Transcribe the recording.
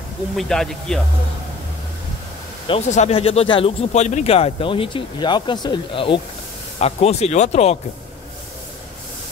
Umidade aqui, ó. Então você sabe, radiador de Hilux não pode brincar. Então a gente já aconselhou a troca.